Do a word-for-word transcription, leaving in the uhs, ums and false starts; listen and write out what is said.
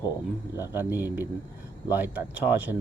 ผมแล้วก็นี่เป็นรอยตัดช่อฉน